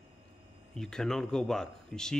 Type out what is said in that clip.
You cannot go back. You see,